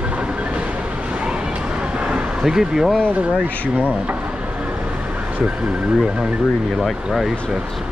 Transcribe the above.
They give you all the rice you want. So if you're real hungry and you like rice, that's